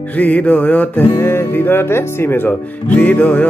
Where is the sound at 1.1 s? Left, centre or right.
Left.